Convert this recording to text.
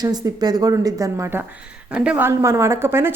తిప్పేది కూడా ఉండిద్ది అనమాట. అంటే వాళ్ళు మనం అడగకపోయినా.